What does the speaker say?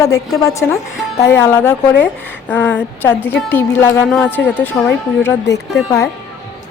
দেখতে পাচ্ছে না, তাই আলাদা করে চারদিকে টিভি লাগানো আছে যাতে সবাই পুজোটা দেখতে পায়।